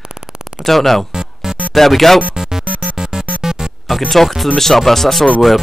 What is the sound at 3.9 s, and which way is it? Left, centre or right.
Speech, centre.